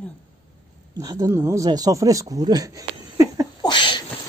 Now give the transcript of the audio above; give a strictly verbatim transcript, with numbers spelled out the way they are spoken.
Nada não, Zé, só frescura. Oxi.